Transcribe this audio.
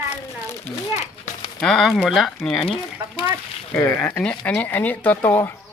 เอาหมดละนี่อันนี้ เอออันนี้ตัวโต